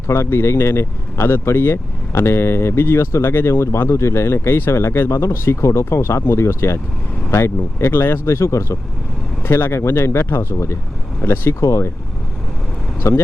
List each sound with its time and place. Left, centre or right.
0.1 s speech: left
9.4 s speech: left
13.0 s speech: left